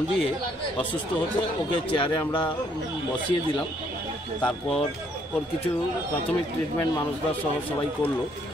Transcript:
দিয়ে অসুস্থ হতে ওকে চেয়ারে আমরা বসিয়ে দিলাম। তারপর ওর কিছু প্রাথমিক ট্রিটমেন্ট মানস দাস সহ সবাই করলো।